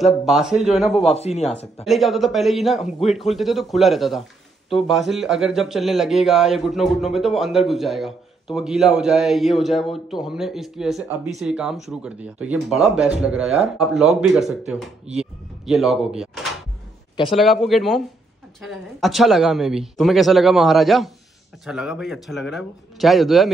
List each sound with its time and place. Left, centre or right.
0.0 s speech: centre
1.1 s speech: left
1.9 s speech: centre